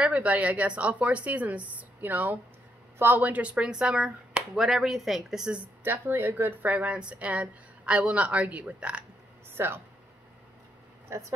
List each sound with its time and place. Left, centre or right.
0.0 s speech: centre
5.9 s speech: right
9.6 s speech: right
11.1 s speech: right